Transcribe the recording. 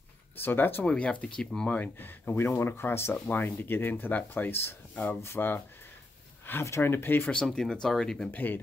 So that's what we have to keep in mind, and we don't want to cross that line to get into that place of trying to pay for something that's already been paid.